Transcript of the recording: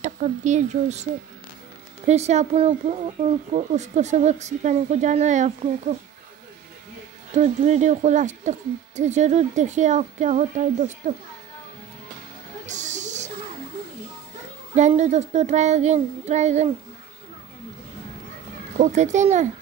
टक्कर दिए जोर से। फिर से आप उनको उसको सबक सिखाने को जाना है अपने को। तो वीडियो को लास्ट तक जरूर देखिए आप क्या होता है दोस्तों। जान दो दोस्तों, try again, try again. वो कहते हैं ना।